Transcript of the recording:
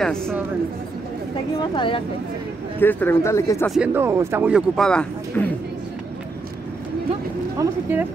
Seguimos adelante. ¿Quieres preguntarle qué está haciendo o está muy ocupada? No, vamos si quieres.